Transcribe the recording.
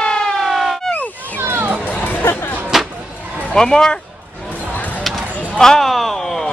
One more. Oh!